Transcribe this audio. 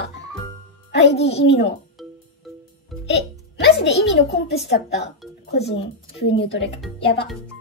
ID 意味の。え、マジで意味のコンプしちゃった。個人封入トレカ。やば。